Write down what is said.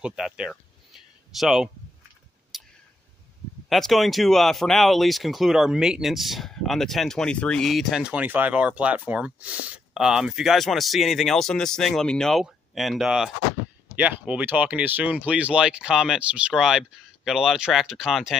Put that there. So that's going to, for now at least, conclude our maintenance on the 1023E, 1025R platform. If you guys want to see anything else on this thing, let me know. And yeah, we'll be talking to you soon. Please like, comment, subscribe. Got a lot of tractor content.